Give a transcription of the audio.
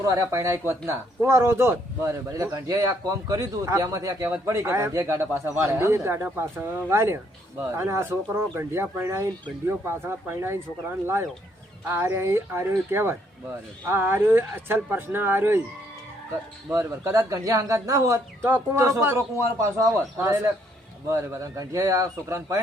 અરે પૈણાઈ કોત ના. કુંવારો જોત. બરોબર, એટલે ગંઢિયાએ આ કોમ કર્યું હતું, તેમાંથી આ કહેવત પડી કે ગંઢિયા ગાડા પાછા વાળે એમ ને? ગંઢિયા ગાડા પાછા વાળ્યા. અને આ છોકરો ગંઢિયા પરણાઈને, ગંઢિયો પાછા પરણાઈને છોકરાને લાયો. આ આર્ય કહેવત. આ આર્યો અછલ પ્રશ્ન આર્યો. બરોબર, કદાચ ગંઢિયા હંગાત ના હોત તો કુંવારો છોકરો કુંવારો પાછો આવત. એટલે બરોબર, અને ગંઢિયાએ આ છોકરાને.